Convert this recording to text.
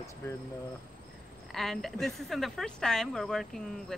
It's been And this isn't the first time we're working with